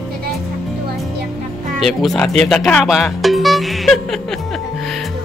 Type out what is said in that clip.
จะได้สักตัวเตรียมตะกร้า เตรียมอุตส่าห์เตรียมตะกร้ามา